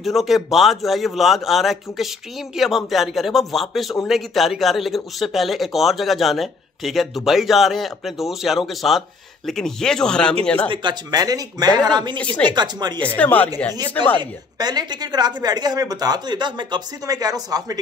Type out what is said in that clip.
दिनों के बाद जो है ये व्लॉग आ रहा है, क्योंकि स्ट्रीम की अब हम तैयारी कर रहे हैं, अब वापस उड़ने की तैयारी कर रहे हैं, लेकिन उससे पहले एक और जगह जाना है, ठीक है। दुबई जा रहे हैं अपने दोस्त यारों के साथ। लेकिन ये जो हरामी है ना, इसने कच, मैंने नहीं, मैं हरामी नहीं, इसने कच मारी है, इसने मारी है, इसने मारी है। पहले टिकट करा के बैठ गया, हमें बता तो देता, मैं कब से तुम्हें कह रहा हूँ साथ में।